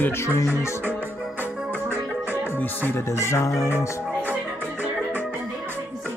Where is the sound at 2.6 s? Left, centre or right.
Left.